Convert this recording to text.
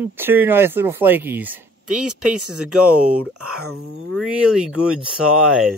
Two nice little flakies. These pieces of gold are really good size.